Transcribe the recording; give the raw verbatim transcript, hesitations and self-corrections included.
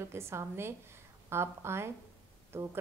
के सामने आप आएँ तो।